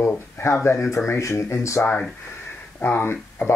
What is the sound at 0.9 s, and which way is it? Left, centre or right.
Speech, left.